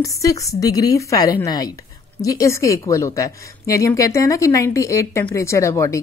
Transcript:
6 degree Fahrenheit, ये इसके equal होता है। यानी हम कहते हैं ना कि 98 टेम्परेचर है बॉडी।